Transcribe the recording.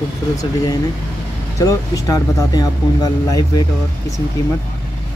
खूबसूरत सा डिज़ाइन है। चलो स्टार्ट बताते हैं आपको उनका लाइव वेट और किसी कीमत।